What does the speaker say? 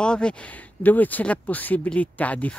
Dove c'è la possibilità di